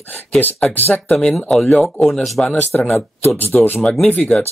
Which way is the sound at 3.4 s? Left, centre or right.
Left.